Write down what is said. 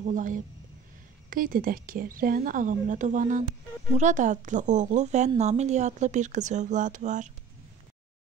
Vurğulayıb. Qeyd edək ki, Rəna Ağamuradovanın Murad adlı oğlu və Namilya adlı bir qız övladı var.